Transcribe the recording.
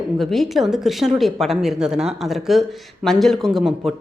உங்கள் வீட்டில் வந்து கிருஷ்ணருடைய படம் இருந்ததுன்னா அதற்கு மஞ்சள் குங்குமம் பொட்டு.